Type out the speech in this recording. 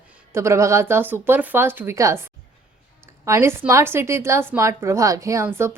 तर प्रभागाचा सुपरफास्ट विकास आणि smart सिटीतला smart प्रभाग हे आमचं.